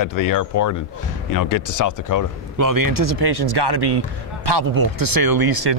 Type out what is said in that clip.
Head to the airport and, you know, get to South Dakota. Well, the anticipation's got to be palpable, to say the least.